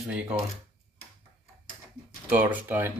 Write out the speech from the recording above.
Viikon torstai.